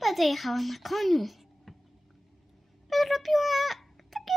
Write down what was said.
Będę jechała na koniu. Będę robiła takie